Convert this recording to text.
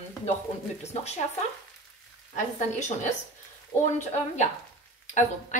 Noch und mögt es noch schärfer, als es dann eh schon ist. Und ja, also.